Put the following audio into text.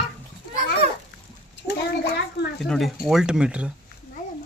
ಇದು ನೋಡಿ, volt metre.